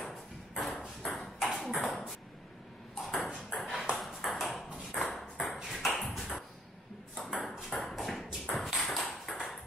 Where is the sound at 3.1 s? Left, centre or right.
Centre.